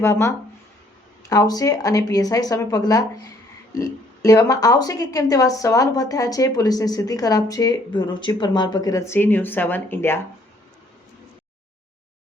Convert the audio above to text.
લેવામાં આવશે અને પીએસઆઈ સામે પગલાં લેવામાં આવશે કે કેમ તેવા સવાલ ઊભા થયા છે. પોલીસની સ્થિતિ ખરાબ છે. Bureau chief Parmar Bhagirathsinh, news 7 India.